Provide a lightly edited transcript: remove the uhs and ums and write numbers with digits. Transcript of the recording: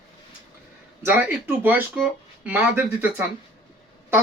যারা একটু বয়স্ক মাদের দিতে চান।